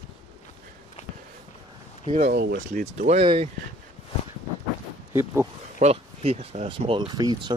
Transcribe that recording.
Hiro always leads the way. Hippu, well, he has a small feet, so.